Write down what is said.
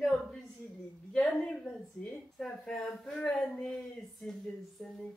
En plus, il est bien évasé. Ça fait un peu année, c'est les années.